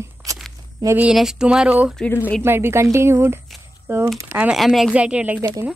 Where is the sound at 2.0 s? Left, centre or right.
Centre.